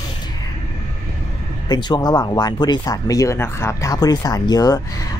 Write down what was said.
เป็นช่วงระหว่างวันผู้โดยสารไม่เยอะนะครับ ถ้าผู้โดยสารเยอะ